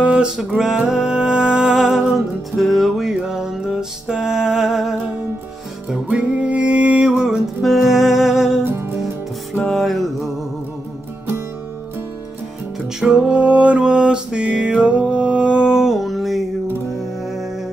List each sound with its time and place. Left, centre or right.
0.0 s music: centre
6.0 s music: centre
8.6 s music: right
9.6 s music: centre
13.0 s music: centre